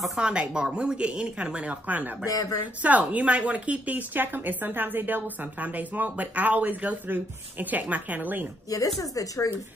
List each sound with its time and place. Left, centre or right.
0.2 s a woman's voice: centre
8.6 s speech: left